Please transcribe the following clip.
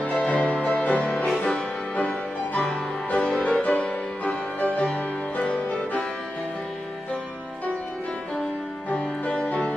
(no speech)